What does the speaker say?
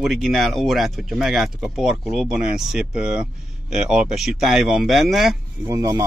Originál órát, hogyha megálltok a parkolóban, olyan szép alpesi táj van benne, gondolom.